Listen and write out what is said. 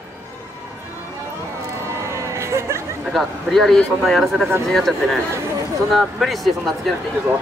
なんか無理やりそんなやらせた感じになっちゃってね。そんな無理してそんなつけなくていいぞ。